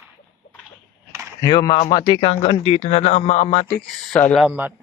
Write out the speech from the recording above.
Yo mga kamatik, hanggang dito na lang mga kamatik. Salamat.